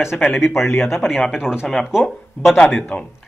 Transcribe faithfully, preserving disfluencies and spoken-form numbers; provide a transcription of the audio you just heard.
वैसे पहले भी पढ़ लिया था, पर यहां पे थोड़ा सा मैं आपको बता देता हूं।